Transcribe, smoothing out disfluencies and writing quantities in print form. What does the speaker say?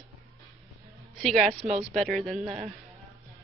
Seagrass smells better than the